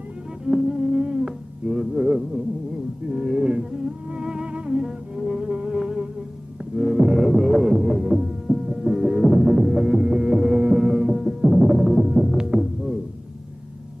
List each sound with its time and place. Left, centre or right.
0.5 s humming: centre
3.1 s music: centre